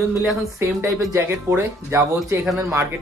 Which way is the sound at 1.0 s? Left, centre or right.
Centre.